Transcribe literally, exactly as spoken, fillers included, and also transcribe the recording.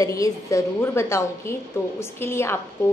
ज़रिए ज़रूर बताऊंगी। तो उसके लिए आपको।